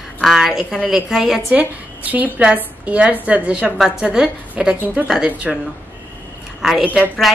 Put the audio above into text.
আর এখানে লেখাই আছে 3+ ইয়ার্স যেসব বাচ্চাদের, এটা কিন্তু তাদের জন্য। আর এটার প্রাইস